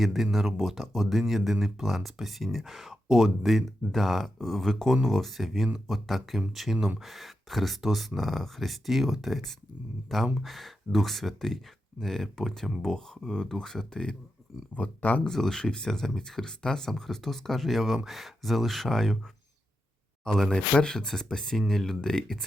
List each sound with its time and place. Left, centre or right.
0.0 s speech: centre
14.8 s speech: left
15.3 s speech: centre
20.2 s speech: centre